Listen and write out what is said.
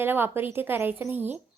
वापर इथे करायचा नाही आहे.